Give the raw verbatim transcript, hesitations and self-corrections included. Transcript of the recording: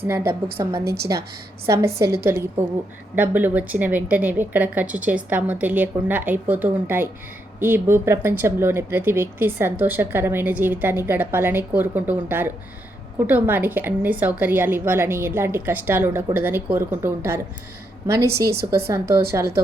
డబ్బుకు సంబంధించిన సమస్యలు తొలగిపోవు. డబ్బులు వచ్చిన వెంటనే ఎక్కడ ఖర్చు చేస్తామో తెలియకుండా అయిపోతూ ఉంటాయి. ఈ భూప్రపంచంలోని ప్రతి వ్యక్తి సంతోషకరమైన జీవితాన్ని గడపాలని కోరుకుంటూ ఉంటారు. కుటుంబానికి అన్ని సౌకర్యాలు ఇవ్వాలని, ఎలాంటి కష్టాలు ఉండకూడదని కోరుకుంటూ ఉంటారు. మనిషి సుఖ సంతోషాలతో.